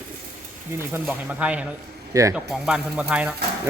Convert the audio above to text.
อยู่นี่เพิ่นบอกให้มาไทยให้เนาะ เจ้าของบ้านเพิ่นมาไทยเนาะ